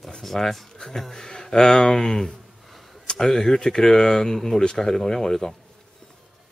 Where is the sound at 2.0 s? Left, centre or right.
Centre.